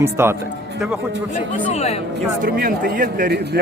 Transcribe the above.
Стати. В тебе хоч вообще якісь інструменти є для